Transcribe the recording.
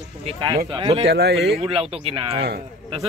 ते काय असतं, मग त्याला लुंगूड लावतो की नाही तसं.